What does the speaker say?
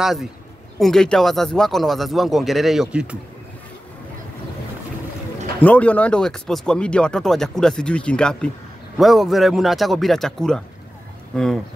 Wazazi, ungeita wazazi wako na wazazi wangu ongelele hiyo kitu. No uliona uende uexpose kwa media watoto wajakula sijui wiki ngapi. Wewe vile mnaachako bila chakula.